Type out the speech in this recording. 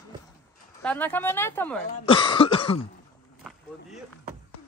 Tá na caminhonete, amor. Bom dia.